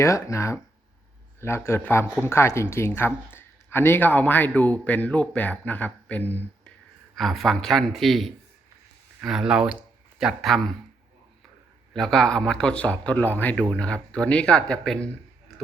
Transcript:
อะนะครับ แล้วเกิดความคุ้มค่าจริง ๆ ครับ อันนี้ก็เอามาให้ดูเป็นรูปแบบนะครับ เป็น ฟังก์ชันที่ เราจัดทำ แล้วก็เอามาทดสอบทดลองให้ดูนะครับ ตัวนี้ก็จะเป็น